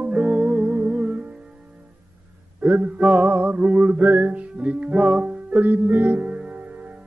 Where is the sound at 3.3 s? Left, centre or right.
Right.